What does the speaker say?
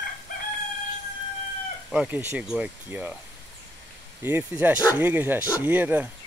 Olha quem chegou aqui, ó. Esse já chega, já cheira.